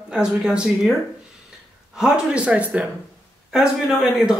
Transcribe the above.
As we can see here. How to recite them? As we know in